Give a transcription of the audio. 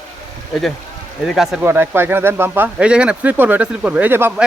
এই যে গাছের গোড়াটা, এক পা এখানে দেন, বাম পা, এই যে এখানে স্লিপ করবে, এটা স্লিপ করবে, এই যে বাম।